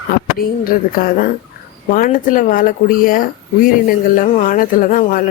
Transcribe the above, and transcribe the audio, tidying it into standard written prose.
அப்படின்றதுக்காக தான் வானத்தில் வாழக்கூடிய உயிரினங்கள்லாம் வானத்தில் தான் வாழணும்.